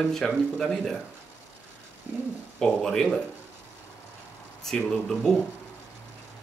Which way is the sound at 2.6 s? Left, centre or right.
Centre.